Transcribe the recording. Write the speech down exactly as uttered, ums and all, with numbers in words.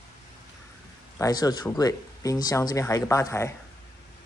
白色橱柜、冰箱，这边还有一个吧台。